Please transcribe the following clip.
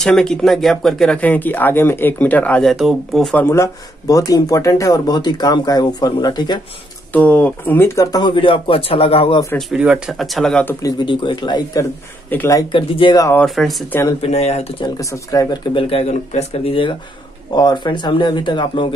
में कितना गैप करके रखे हैं कि आगे में 1 मीटर आ जाए। तो वो फार्मूला बहुत ही इंपॉर्टेंट है और बहुत ही काम का है वो फार्मूला, ठीक है। तो उम्मीद करता हूँ वीडियो आपको अच्छा लगा होगा। फ्रेंड्स वीडियो अच्छा लगा तो प्लीज वीडियो को एक लाइक कर दीजिएगा। और फ्रेंड्स चैनल पे नया है तो चैनल को सब्सक्राइब करके बेल का आइकन प्रेस कर दीजिएगा। और फ्रेंड्स हमने अभी तक आप लोगों के